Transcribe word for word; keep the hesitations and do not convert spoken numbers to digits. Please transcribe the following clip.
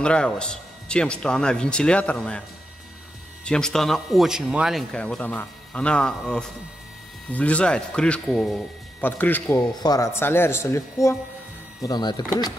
Понравилась тем, что она вентиляторная, тем, что она очень маленькая. Вот она. Она влезает в крышку, под крышку фары от Соляриса легко. Вот она, эта крышка.